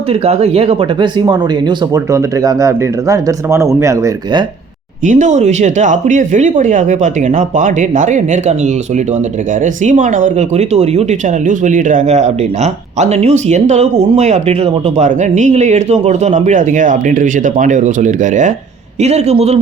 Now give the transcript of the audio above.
ஏகப்பட்ட பேர் சீமானுடைய நியூஸை போட்டுட்டு வந்துட்டு இருக்காங்க அப்படின்றது தான் நிதர்சனமான உண்மையாகவே இருக்கு. இந்த ஒரு விஷயத்தை அப்படியே வெளிப்படையாகவே பார்த்தீங்கன்னா பாண்டே நிறைய நேர்காணல்கள் சொல்லிட்டு வந்துட்டு இருக்காரு. சீமான் அவர்கள் குறித்து ஒரு YouTube channel news வெளியிடுறாங்க அப்படின்னா அந்த நியூஸ் எந்த அளவுக்கு உண்மை அப்படின்றத மட்டும் பாருங்க, நீங்களே எடுத்தோம் கொடுத்தோம் நம்பிடாதீங்க அப்படின்ற விஷயத்தை பாண்டே அவர்கள் சொல்லியிருக்காரு. இதற்கு முதல்